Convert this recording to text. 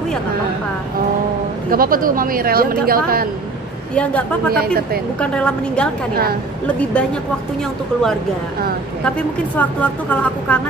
Ya nggak apa-apa. Oh, nggak apa-apa tuh Mami rela Ya, nggak meninggalkan. Ya nggak apa-apa, tapi entertain. Bukan rela meninggalkan ya. Lebih banyak waktunya untuk keluarga. Tapi mungkin sewaktu-waktu kalau aku kangen.